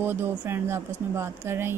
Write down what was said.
वो दो फ्रेंड्स आपस में बात कर रहे हैं।